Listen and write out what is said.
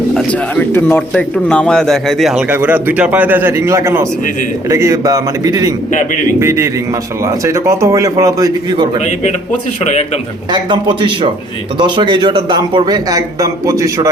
আচ্ছা, আমি একটু নটটা একটু নামায় দেখাই দিই হালকা করে। আর দুইটার পায়ে দেখা যায় রিং লাগানো আছে। জি। এটা কি মানে BD ring? হ্যাঁ, BD ring. BD ring, মাশাআল্লাহ। আচ্ছা, এটা কত হইলে ফরহাদ ভাই বিক্রি করবেন? ভাই, এই পেয়ারটা 2500 টাকা একদম থাকবো। একদম 2500। জি। তো দর্শক, এই জোড়াটার দাম পড়বে একদম 2500 টাকা।